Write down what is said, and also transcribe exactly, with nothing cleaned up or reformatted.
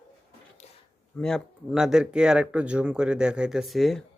আমি আপনাদেরকে আর একটু জুম করে দেখাইতেছি।